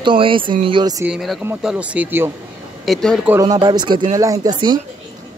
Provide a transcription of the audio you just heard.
Esto es en New York City. Mira cómo están los sitios. Esto es el coronavirus que tiene la gente así.